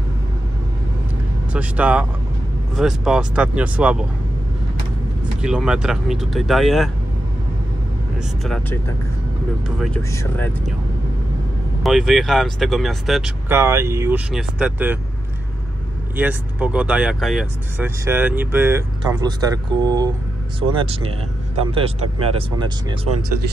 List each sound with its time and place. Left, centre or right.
1.5 s speech: centre
5.4 s speech: centre
8.5 s speech: centre
9.8 s speech: centre
11.8 s speech: centre
16.2 s speech: centre
22.3 s speech: centre